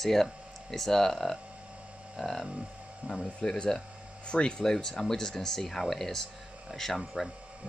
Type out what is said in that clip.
See it? It's a how many flute is it? 3 flute, and we're just going to see how it is at chamfering.